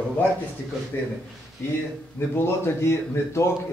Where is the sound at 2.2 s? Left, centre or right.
Left.